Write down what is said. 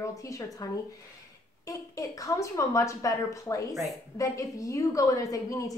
Old t-shirts, honey. It comes from a much better place than if you go in there and say, we need to